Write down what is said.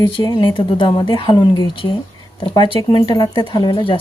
घ्यायची, नाही तर दुधामध्ये हलवून घ्यायची. तर 5-1 मिनटं लागतात हलवायला जास्त.